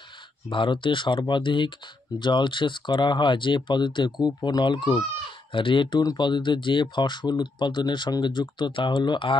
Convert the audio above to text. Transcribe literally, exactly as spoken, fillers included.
ভারতে সর্বাধিক জলসেচ করা হয় যে পদ্ধতিতে? কূপ ও নলকূপ। রেটুন পদ্ধতিতে যে ফসল উৎপাদনের সঙ্গে যুক্ত তা হলো আখ।